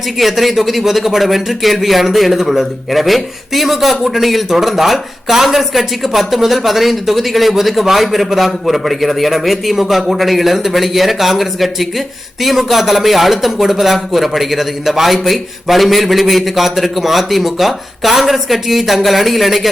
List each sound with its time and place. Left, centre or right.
0.2 s speech: centre